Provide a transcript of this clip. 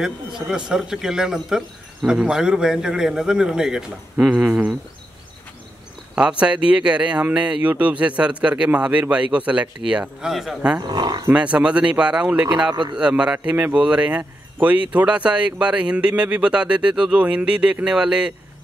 हे सगळं सर्च केल्यानंतर आम्ही महावीर भैयांच्याकडे येण्याचा निर्णय घेतला. आप शायद ये कह रहे हैं हमने यूट्यूब से सर्च करके महावीर भाई को सेलेक्ट किया। हाँ? मैं समझ नहीं पा रहा हूँ, लेकिन आप मराठी में बोल रहे हैं। कोई थोड़ा सा एक बार हिंदी में भी बता देते तो जो हिंदी देखने वाले।